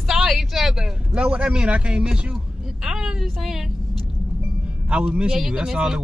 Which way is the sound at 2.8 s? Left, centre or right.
Centre.